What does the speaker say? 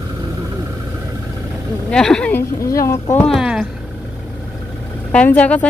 Rồi, cố à. Phải bây giờ có.